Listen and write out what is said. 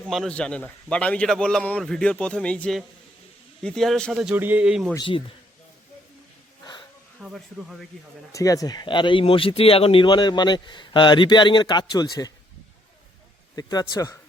মানুষ জানে না, বাট আমি যেটা বললাম আমার ভিডিওর প্রথমেই যে ইতিহাসের সাথে জড়িয়ে এই মসজিদ আবার শুরু হবে কি হবে না, ঠিক আছে। আর এই মসজিদটি এখন নির্মাণের মানে রিপেয়ারিংয়ের কাজ চলছে, দেখতে পাচ্ছ।